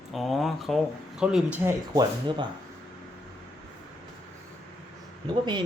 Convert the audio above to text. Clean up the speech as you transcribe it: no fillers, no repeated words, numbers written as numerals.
อ๋อเขาลืมแช่อีกขวดนึงหรือเปล่า หรือว่ามี